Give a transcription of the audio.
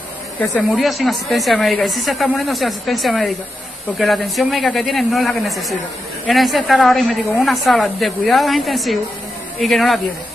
Que se murió sin asistencia médica y sí se está muriendo sin asistencia médica, porque la atención médica que tiene no es la que necesita. Él necesita estar ahora mismo en una sala de cuidados intensivos y que no la tiene.